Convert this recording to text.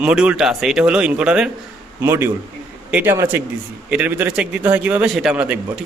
মডিউলটা আছে, এটা হলো ইনকোডারের মডিউল। এটা আমরা চেক দিছি। এটার ভিতরে চেক দিতে হয় কীভাবে সেটা আমরা দেখবো, ঠিক।